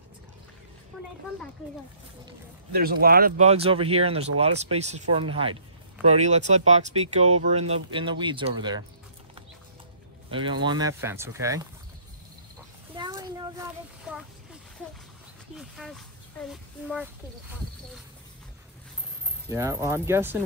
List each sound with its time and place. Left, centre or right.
2.7 s speech: right
10.3 s speech: centre
12.9 s a sound: centre
15.5 s a child's voice: centre
19.5 s speech: centre